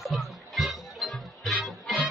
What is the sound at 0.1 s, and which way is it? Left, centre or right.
Music, centre.